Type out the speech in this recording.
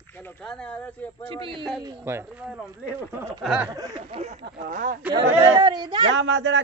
Que lo canen a ver si después van arriba del ombligo. Ajá. Ya más era.